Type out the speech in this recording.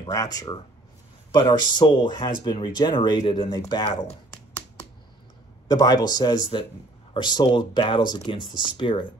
Rapture. But our soul has been regenerated and they battle. The Bible says that our soul battles against the spirit.